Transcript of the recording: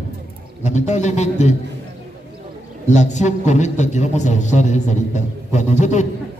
Lamentablemente, la acción correcta que vamos a usar es ahorita, cuando nosotros.